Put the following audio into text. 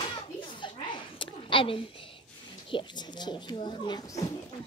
I've been here to give you a nails.